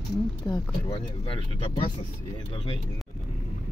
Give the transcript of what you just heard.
Вот так вот. Чтобы они знали, что это опасность, и они должны.